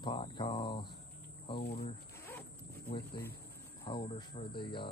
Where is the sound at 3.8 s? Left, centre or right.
Centre.